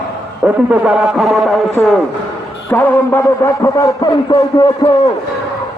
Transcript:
অতীতে যারা ক্ষমতা এসে চরমভাবে ব্যর্থতার পরিচয় দিয়েছে।